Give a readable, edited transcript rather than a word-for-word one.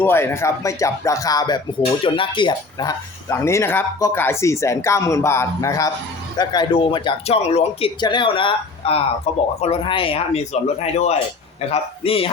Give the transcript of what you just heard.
ด้วยนะครับ ไม่จับราคาแบบโอ้โหจนน่าเกลียดนะฮะหลังนี้นะครับก็ขาย 490,000 บาทนะครับ ถ้าใครดูมาจากช่องหลวงกิจ Channel นะเขาบอกว่าเขาลดให้ฮะมีส่วนลดให้ด้วยนะครับนี่